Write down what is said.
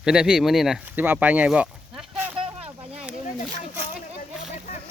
เป็นไงพี่มื้อนี้นะจะมาเอาปลาใหญ่บ่ เอาปลาใหญ่เด้อมื้อนี้.